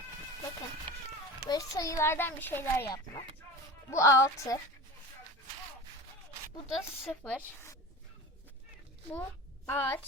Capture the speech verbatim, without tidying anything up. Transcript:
Bakın. Böyle sayılardan bir şeyler yapma. Bu altı. Bu da sıfır. Bu ağaç.